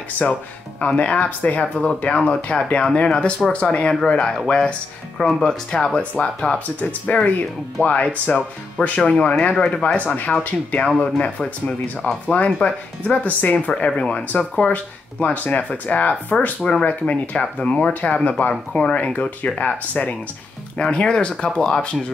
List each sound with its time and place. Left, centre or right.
0.2 s speech: left; by 5.9 s centre
5.9 s speech: left
6.8 s speech: left; by 9.9 s centre
9.9 s speech: left
12.4 s speech: centre
13.0 s speech: left
13.7 s speech: left
16.6 s speech: centre; by 20.2 s left
20.9 s speech: centre